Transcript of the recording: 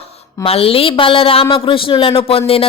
మళ్ళీ బలరామకృష్ణులను పొందిన.